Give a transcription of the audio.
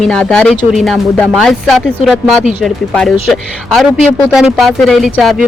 આધારે ચોરીના મુદ્દામાલ સાથે સુરતમાંથી ઝડપી પાડ્યો છે. આરોપીએ પોતાની પાસે રહેલી ચાવીઓ.